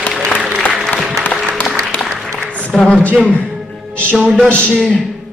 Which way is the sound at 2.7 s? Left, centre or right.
Centre.